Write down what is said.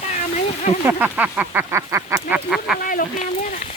ตาไหม ไม่ลุ้นอะไรหรอกงานเนี้ยนะ